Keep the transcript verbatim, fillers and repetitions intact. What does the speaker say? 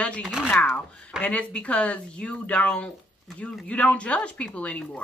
Judging you now, and it's because you don't you you don't judge people anymore.